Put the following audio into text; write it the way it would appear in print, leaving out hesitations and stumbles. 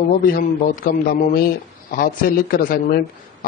वो भी हम बहुत कम दामों में हाथ से लिख कर असाइनमेंट।